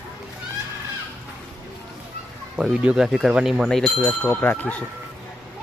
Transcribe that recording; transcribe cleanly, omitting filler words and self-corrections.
Videography કરવાની મનાઈ, એટલે થોડી સ્ટોપ રાખીશું.